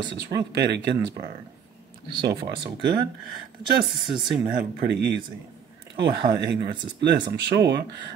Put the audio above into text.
Justice Ruth Bader Ginsburg. So far, so good. The justices seem to have it pretty easy. Oh, how ignorance is bliss, I'm sure.